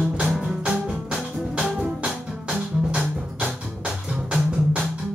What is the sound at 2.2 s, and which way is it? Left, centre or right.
Music, centre.